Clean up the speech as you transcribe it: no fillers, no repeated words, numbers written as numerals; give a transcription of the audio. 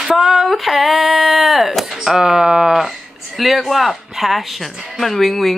Focus เรียกว่า passion มันวิงวิง